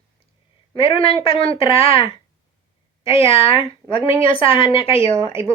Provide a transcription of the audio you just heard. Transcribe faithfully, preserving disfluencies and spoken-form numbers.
Meron ng pangontra. Kaya, wag ninyo asahan na kayo ay.